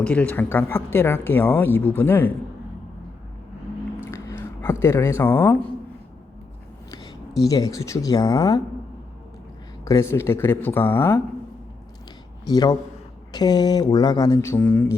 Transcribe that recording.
여기를 잠깐 확대를 할게요. 이 부분을 확대를 해서 이게 X축이야. 그랬을 때 그래프가 이렇게 올라가는.